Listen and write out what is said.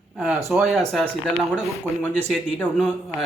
Soya sauce இதெல்லாம் கூட கொஞ்சம் கொஞ்சம் சேர்த்திக்கிட்டால் இன்னும்.